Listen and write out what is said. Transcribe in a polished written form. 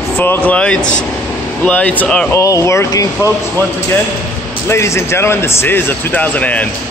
Fog lights are all working, folks, once again. Ladies and gentlemen, this is a 2000.